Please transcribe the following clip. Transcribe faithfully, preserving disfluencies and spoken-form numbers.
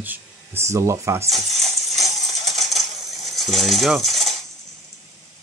This is a lot faster. So there you go.